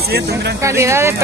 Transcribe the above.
Siento un gran cariño. Calidad de.